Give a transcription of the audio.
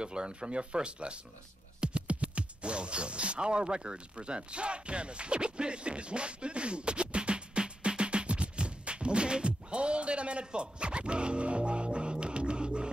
You've learned from your first lesson. Welcome. Tower Records presents Chemistry. This is what to do. Okay. Hold it a minute, folks.